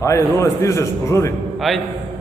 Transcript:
Ajde, Dule, stižeš, požuri. Ajde.